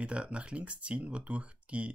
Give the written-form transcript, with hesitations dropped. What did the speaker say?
Wieder nach links ziehen, wodurch die